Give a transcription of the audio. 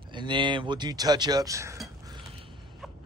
And then we'll do touch-ups.